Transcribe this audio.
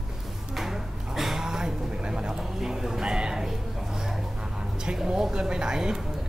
อ้ายตัวเบรกอะไรมาแล้ว แรง เช็คโมเกินไปไหน